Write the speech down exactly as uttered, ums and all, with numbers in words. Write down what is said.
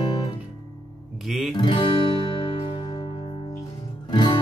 G.